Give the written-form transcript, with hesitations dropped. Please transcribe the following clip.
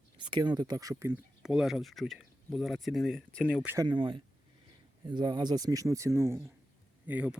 Скинути так, щоб він полежав чуть-чуть, бо зараз ціни взагалі немає. А за смішну ціну я його.